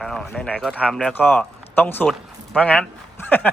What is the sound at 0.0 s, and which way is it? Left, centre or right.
A man's voice, centre.